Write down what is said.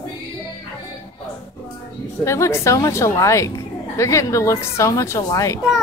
They look so much alike. They're getting to look so much alike.